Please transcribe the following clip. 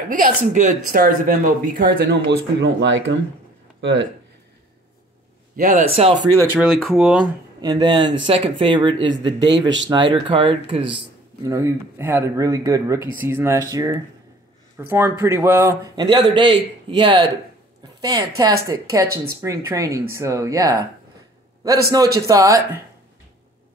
We got some good Stars of MLB cards. I know most people don't like them, but yeah, that Sal Frelick's really cool. And then the second favorite is the Davis Schneider card because, you know, he had a really good rookie season last year. Performed pretty well. And the other day, he had a fantastic catch in spring training. So, yeah. Let us know what you thought.